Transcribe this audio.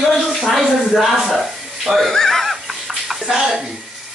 Não sai essa desgraça. Olha. Sai daqui.